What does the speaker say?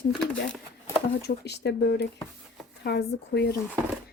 Değil de daha çok işte börek tarzı koyarım.